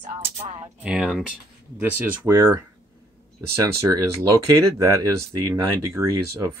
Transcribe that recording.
And this is where the sensor is located. That is the 9 degrees of